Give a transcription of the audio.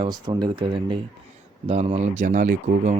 వ్యవస్థ ఉండేది కదండి. దానివల్ల జనాలు ఎక్కువగా.